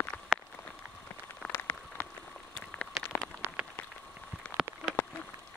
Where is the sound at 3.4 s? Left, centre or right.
Right.